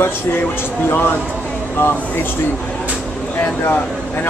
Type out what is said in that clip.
UXGA, which is beyond HD. And